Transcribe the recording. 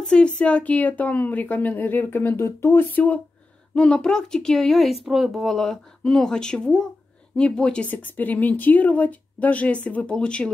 Всякие там рекомендуют то, сё. Но на практике я испробовала много чего. Не бойтесь экспериментировать. Даже если вы получили